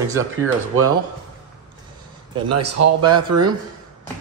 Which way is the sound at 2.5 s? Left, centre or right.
Right.